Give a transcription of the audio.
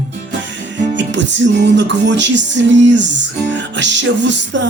І поцілунок в очі сліз, а ще в уста.